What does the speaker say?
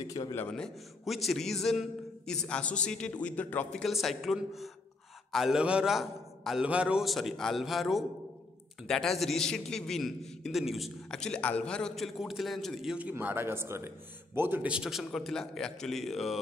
ଦେଖିବା ପିଲାମାନେ, which region is associated with the tropical cyclone Alvaro that has recently been in the news? Actually Alvaro actually କେଉଁଠି ଥିଲା ଜାଣିଛନ୍ତି? ଇଏ ହେଉଛି କି ମାଡାଗାସ୍କରରେ ବହୁତ ଡିଷ୍ଟ୍ରକ୍ସନ୍ କରିଥିଲା ଆକ୍ଚୁଆଲି।